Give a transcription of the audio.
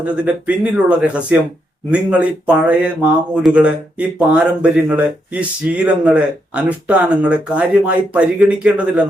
പറഞ്ഞതിന്റെ പിന്നിലുള്ള രഹസ്യം, നിങ്ങൾ ഈ പഴയ മാമൂലുകളെ, ഈ പാരമ്പര്യങ്ങളെ, ഈ ശീലങ്ങളെ, അനുഷ്ഠാനങ്ങളെ കാര്യമായി പരിഗണിക്കേണ്ടതില്ല.